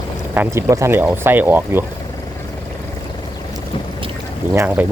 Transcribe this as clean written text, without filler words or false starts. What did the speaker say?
ตามจิตว่าท่านได้เอาไส้ออกอยู่ สิย่างไป